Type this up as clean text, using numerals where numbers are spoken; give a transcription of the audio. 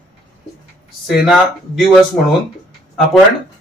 सेना दिवस म्हणून आपण.